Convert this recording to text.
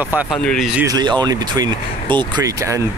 500 is usually only between Bull Creek and